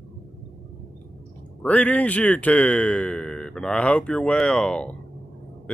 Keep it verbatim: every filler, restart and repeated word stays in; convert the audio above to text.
Greetings, YouTube, and I hope you're well.